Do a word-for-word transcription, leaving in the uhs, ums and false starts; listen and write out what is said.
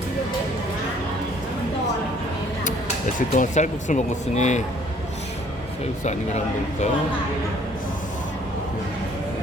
며칠 동안 쌀국수를 먹었으니 쌀국수 아닌 걸 한번 볼까요?